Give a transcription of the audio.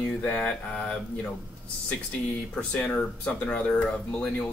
That 60% or something or other of millennials.